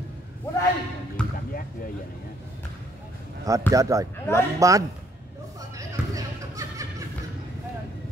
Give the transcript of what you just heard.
Cảm giác ghê vậy này. Hết chết rồi, lậm bên.